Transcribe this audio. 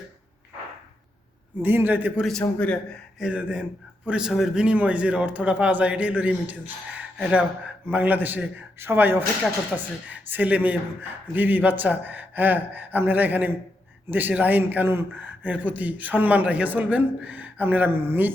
দিন রাতে পরিশ্রম করে এই যে দেখেন, পরিশ্রমের বিনিময়ে যে অর্থটা পাওয়া যায় এটাই হলো রেমিটেন্স। এটা বাংলাদেশে সবাই অপেক্ষা করতেছে, ছেলে মেয়ে, বিবি বাচ্চা। হ্যাঁ, আপনারা এখানে দেশের আইন কানুন এর প্রতি সম্মান রাখিয়ে চলবেন। আপনারা।